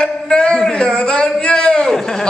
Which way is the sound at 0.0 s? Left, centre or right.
Centre.